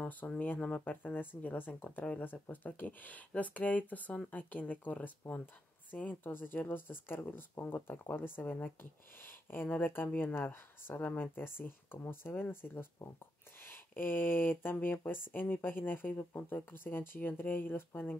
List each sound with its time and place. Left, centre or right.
0.2 s speech: left